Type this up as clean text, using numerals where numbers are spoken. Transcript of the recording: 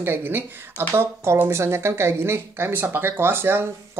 Kayak gini, atau kalau misalnya kan kayak gini, kalian bisa pakai koas yang.